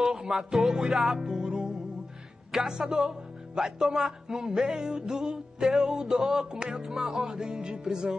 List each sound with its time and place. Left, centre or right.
0.0 s music: centre
2.5 s music: centre